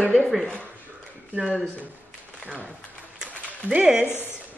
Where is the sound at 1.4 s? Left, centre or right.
Centre.